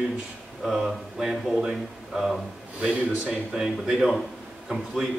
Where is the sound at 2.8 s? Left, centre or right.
Centre.